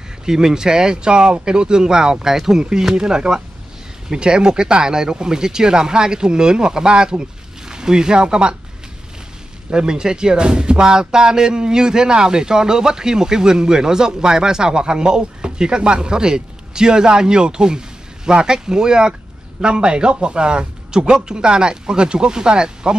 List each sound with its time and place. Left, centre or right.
0.2 s speech: centre
9.7 s speech: centre